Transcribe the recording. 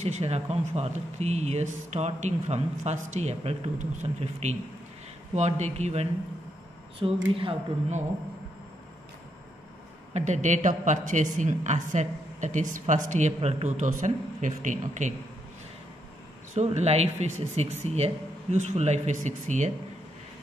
Account for the 3 years starting from 1st April 2015. What they given? So we have to know at the date of purchasing asset, that is 1st April 2015. Okay. So life is 6 year, useful life is 6 year.